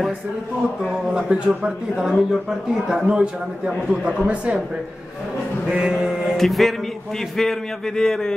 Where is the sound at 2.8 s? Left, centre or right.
Centre.